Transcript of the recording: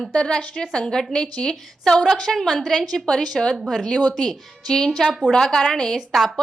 आंतरराष्ट्रीय संघटनेची संरक्षण मंत्र्यांची परिषद भरली होती. चीनच्या पुढाकाराने स्थापन.